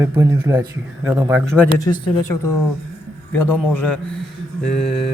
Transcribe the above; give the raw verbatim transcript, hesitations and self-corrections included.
Płyn już leci. Wiadomo, jak już będzie czysty leciał, to wiadomo, że yy,